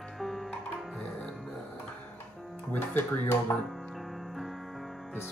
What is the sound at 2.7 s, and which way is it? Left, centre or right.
Speech, left.